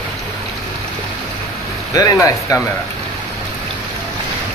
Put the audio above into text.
Very nice camera.